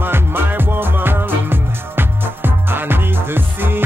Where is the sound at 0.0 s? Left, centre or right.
Right.